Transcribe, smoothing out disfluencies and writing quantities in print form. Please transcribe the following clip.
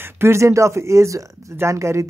Present of as जानकारी।